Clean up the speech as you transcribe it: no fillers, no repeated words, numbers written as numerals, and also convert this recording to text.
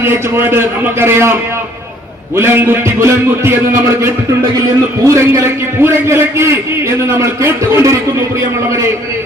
ജയിച്ചു പോയത്? നമുക്കറിയാം. കുലംകുത്തി കുലംകുത്തി എന്ന് നമ്മൾ കേട്ടിട്ടുണ്ടെങ്കിൽ ഇന്ന് പൂരം കലക്കി പൂരം കലക്കി എന്ന് നമ്മൾ കേട്ടുകൊണ്ടിരിക്കുന്നു. പ്രിയമുള്ളവരെ,